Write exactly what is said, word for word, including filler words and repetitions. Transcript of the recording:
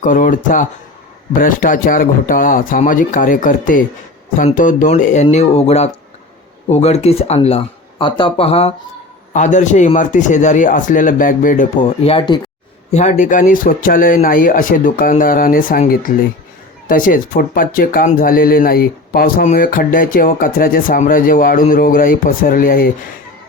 करोडचा भ्रष्टाचार घोटाळा सामाजिक कार्यकर्ते संतोष दोंड यांनी उघडा उघडकीस आणला. आता पहा, आदर्श इमारती शेजारी असलेलं बॅकबे डेपो या ठिक ह्या ठिकाणी शौचालय नाही असे दुकानदाराने सांगितले. तसेच फुटपाथचे काम झालेले नाही. पावसामुळे खड्ड्याचे व कचऱ्याचे साम्राज्य वाढून रोगराई पसरली आहे.